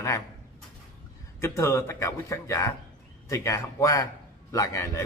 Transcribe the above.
Nam. Kính thưa tất cả quý khán giả, thì ngày hôm qua là ngày lễ.